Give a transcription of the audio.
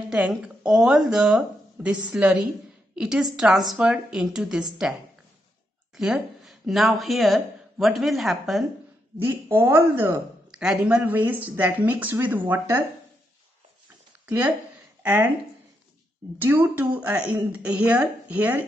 Tank, all this slurry, it is transferred into this tank. Clear? Now here what will happen? All the animal waste that mix with water, clear, and due to here.